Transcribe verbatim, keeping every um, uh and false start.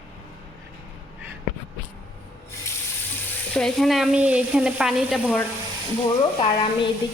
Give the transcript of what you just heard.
তো এখানে আমি এখানে পানিটা ভর ভরুক আর আমি এদিকে।